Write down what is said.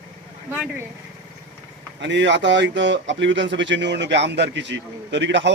मांडवे. आणि आता इथं आपली विधानसभेची निवडणूक आहे आमदारकीची, तर इकडे हवा.